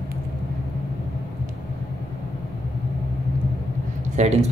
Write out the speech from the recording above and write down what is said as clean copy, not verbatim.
Settings.